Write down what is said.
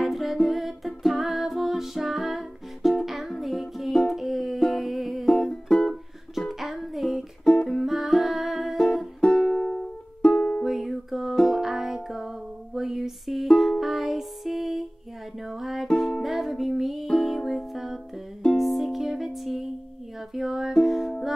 Egyre nőtt a távolság, csak emlékként él, csak emlék ő már. Where you go, I go. What you see, I see. I know I'd never be me without the security of your love.